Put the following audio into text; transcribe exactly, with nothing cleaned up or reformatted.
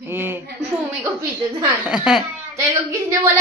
ये। भूमि को पीछे से। तेरे को किसने बोला?